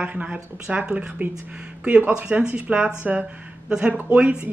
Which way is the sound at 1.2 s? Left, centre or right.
Right.